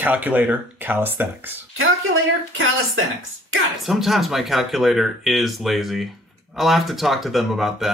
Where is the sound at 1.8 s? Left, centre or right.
Right.